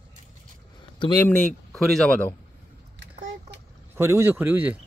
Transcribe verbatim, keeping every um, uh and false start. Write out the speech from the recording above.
তুমি এমনি খড়ি যাবা দাও, খড়ি ওই যে, খড়ি ওই যে।